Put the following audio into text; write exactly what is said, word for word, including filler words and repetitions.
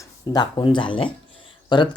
दाखवून झालं आहे. परत.